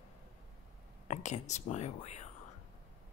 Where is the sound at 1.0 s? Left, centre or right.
Left.